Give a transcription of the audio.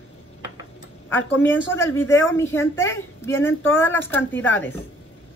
Al comienzo del video, mi gente, vienen todas las cantidades.